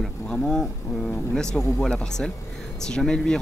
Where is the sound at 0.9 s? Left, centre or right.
Left.